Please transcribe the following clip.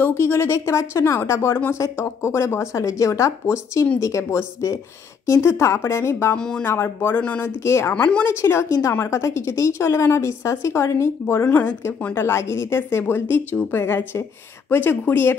চৌকিগুলো দেখতে পাচ্ছ না, ওটা বড় মশাই তক্ক করে বসালো যে ওটা পশ্চিম দিকে বসবে। কিন্তু তারপরে আমি বামুন আমার বড় ননদকে, আমার মনে ছিল কিন্তু আমার কথা কিছুতেই চলবে না, বিশ্বাসই করেনি। বড় ননদকে ফোনটা লাগিয়ে দিতে সে বলতেই চুপ হয়ে গেছে, বলছে ঘুরিয়ে।